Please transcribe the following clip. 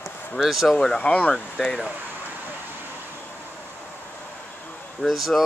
Rizzo with a homer, Dedeaux. Rizzo